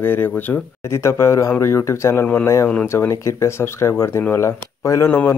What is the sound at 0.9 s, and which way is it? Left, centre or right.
Speech, left.